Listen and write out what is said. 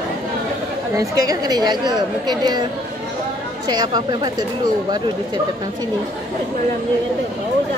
Landscape kan kena jaga. Mungkin dia check apa-apa yang patut dulu, baru dia check datang sini. Semalam dia kata, baru.